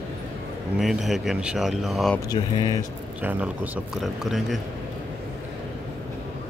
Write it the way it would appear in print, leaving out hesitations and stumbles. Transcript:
उम्मीद है कि इंशाअल्लाह आप जो हैं इस चैनल को सब्सक्राइब करेंगे।